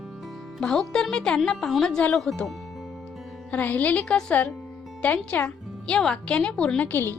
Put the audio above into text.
भावूक तर मी त्यांना पाहूनच झालो होतो. राहिलेली कसर त्यांच्या या वाक्याने पूर्ण केली.